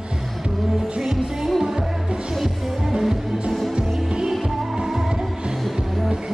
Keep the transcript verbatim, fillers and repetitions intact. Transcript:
Boy, dreams ain't worth the chasing. And look into the day he died. The bottle.